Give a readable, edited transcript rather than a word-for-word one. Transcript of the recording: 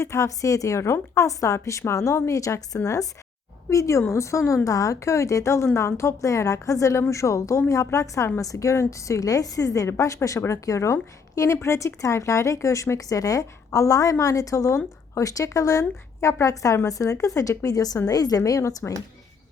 Tavsiye ediyorum. Asla pişman olmayacaksınız. Videomun sonunda köyde dalından toplayarak hazırlamış olduğum yaprak sarması görüntüsüyle sizleri baş başa bırakıyorum. Yeni pratik tariflerde görüşmek üzere. Allah'a emanet olun. Hoşça kalın. Yaprak sarmasını kısacık videosunda izlemeyi unutmayın.